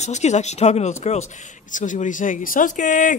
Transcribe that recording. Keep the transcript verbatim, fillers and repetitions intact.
Sasuke's actually talking to those girls. Let's go see what he's saying. Sasuke!